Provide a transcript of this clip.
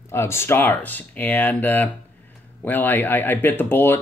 of stars. And, well, I bit the bullet.